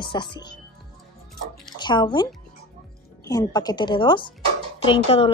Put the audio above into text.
Es así. Calvin, en paquete de dos, $30.